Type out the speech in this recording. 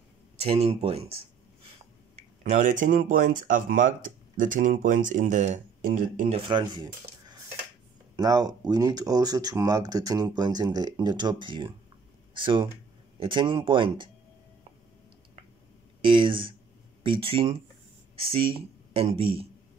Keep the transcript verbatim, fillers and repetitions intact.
Turning points. Now the turning points, I've marked the turning points in the in the in the front view. Now we need also to mark the turning points in the in the top view. So the turning point is between C and B.